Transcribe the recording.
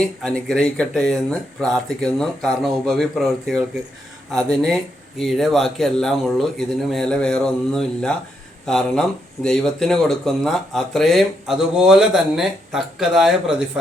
അനുഗ്രഹിക്കട്ടെ എന്ന് പ്രാർത്ഥിക്കുന്നു. കാരണം ഉപവി പ്രവൃത്തികൾക്ക് അതിന് കീഴെ ബാക്കിയെല്ലാം ഉള്ളൂ, ഇതിന് മേലെ വേറെ ഒന്നുമില്ല. കാരണം ദൈവത്തിന് കൊടുക്കുന്ന അത്രയും അതുപോലെ തന്നെ തക്കതായ പ്രതിഫലം.